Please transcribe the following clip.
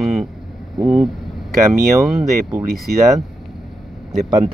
Un camión de publicidad de